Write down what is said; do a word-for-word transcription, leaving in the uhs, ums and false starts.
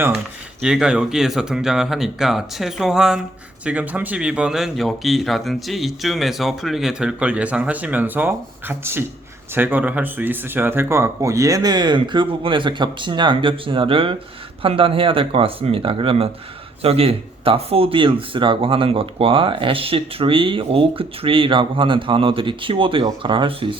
얘가 여기에서 등장을 하니까 최소한 지금 삼십이 번은 여기라든지 이쯤에서 풀리게 될 걸 예상하시면서 같이 제거를 할 수 있으셔야 될 것 같고, 얘는 그 부분에서 겹치냐 안 겹치냐를 판단해야 될 것 같습니다. 그러면 저기 daffodils라고 하는 것과 ash tree, oak tree라고 하는 단어들이 키워드 역할을 할 수 있.